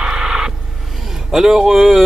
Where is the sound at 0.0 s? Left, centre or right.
Centre.